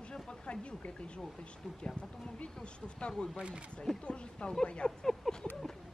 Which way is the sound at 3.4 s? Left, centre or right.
Right.